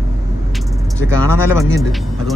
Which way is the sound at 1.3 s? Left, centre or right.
Centre.